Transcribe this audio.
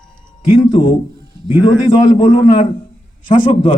কিন্তু বিরোধী দল বলুন আর শাসক দল।